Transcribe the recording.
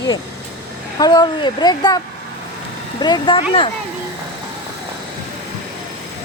ये हळूहळू ये. ब्रेक दाब, ब्रेक दाब ना.